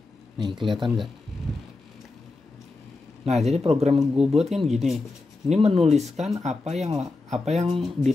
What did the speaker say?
Nih, kelihatan nggak? Nah, jadi program yang gue buat kan gini. Ini menuliskan apa yang di.